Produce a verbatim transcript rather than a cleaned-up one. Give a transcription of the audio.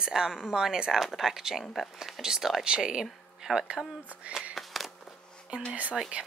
Um, mine is out of the packaging, but I just thought I'd show you how it comes in this like